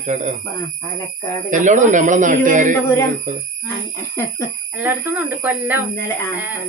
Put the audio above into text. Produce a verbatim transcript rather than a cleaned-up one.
ആ, പാലക്കാട്. എല്ലായിടത്തും ഉണ്ട് നമ്മളെ നാട്ടുകാര്. തിരുവനന്തപുരം. എല്ലായിടത്തും ഉണ്ട്. കൊല്ലം. ഇന്നലെ ആ.